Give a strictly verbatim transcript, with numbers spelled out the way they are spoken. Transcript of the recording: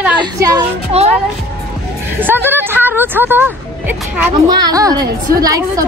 Sanjana Tharu छ त। म आज हेर्छु, लाइक।